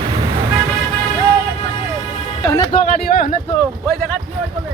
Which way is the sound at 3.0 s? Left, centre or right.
Left.